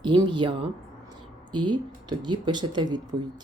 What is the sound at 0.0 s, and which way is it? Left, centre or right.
Speech, centre.